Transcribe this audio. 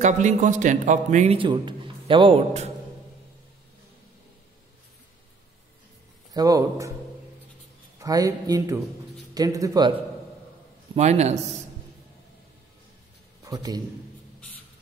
Coupling constant of magnitude about 5 into 10 to the power minus 14.